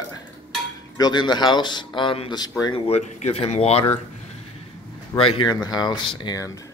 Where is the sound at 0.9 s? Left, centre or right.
Centre.